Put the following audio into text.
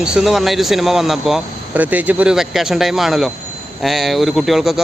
എന്ന് പറഞ്ഞ ഒരു സിനിമ വന്നപ്പോൾ പ്രത്യേകിച്ച് ഇപ്പോൾ ഒരു വെക്കേഷൻ ടൈം ആണല്ലോ, ഒരു കുട്ടികൾക്കൊക്കെ.